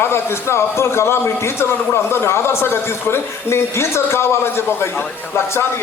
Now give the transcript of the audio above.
రాధాకృష్ణ, అబ్దుల్ కలాం ఈ టీచర్లను కూడా అందరినీ ఆదర్శంగా తీసుకొని నేను టీచర్ కావాలని చెప్పి ఒక లక్ష్యాన్ని.